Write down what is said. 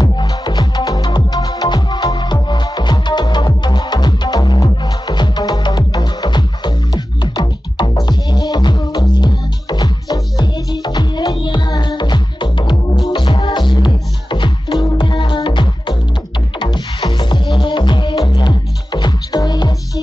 Все друзья, соседи и родня учат жить меня. Все твердят, что я.